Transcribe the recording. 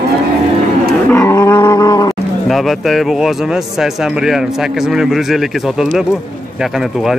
Navbatdagi bo'g'ozimiz 81,5, 8 million 150 ga sotildi bu. Yaqinda tug'adi.